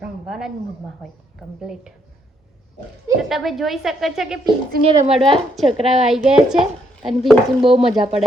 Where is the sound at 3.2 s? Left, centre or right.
Centre.